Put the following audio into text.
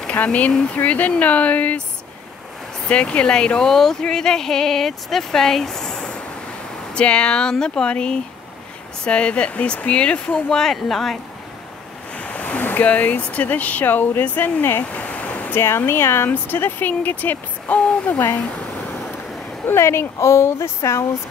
Come in through the nose, circulate all through the hair to the face, down the body, so that this beautiful white light goes to the shoulders and neck, down the arms to the fingertips, all the way, letting all the cells